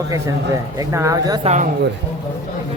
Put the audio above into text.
Location છે, એકદમ આવજો સાળંગપુર.